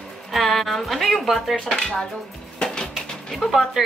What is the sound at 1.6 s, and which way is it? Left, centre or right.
Speech, centre.